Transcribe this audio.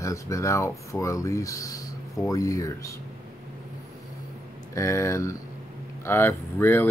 Has been out for at least 4 years, and I've rarely